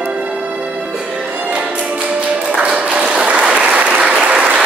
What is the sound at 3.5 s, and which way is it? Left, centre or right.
Applause, right.